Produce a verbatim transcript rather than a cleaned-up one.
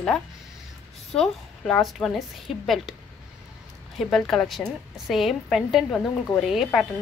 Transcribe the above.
So last one is hip belt. Hip belt collection same pendant வந்து உங்களுக்கு ஒரே pattern.